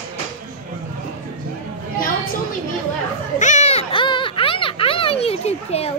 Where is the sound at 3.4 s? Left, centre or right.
Left.